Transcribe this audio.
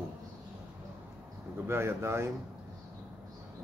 לגבי הידיים.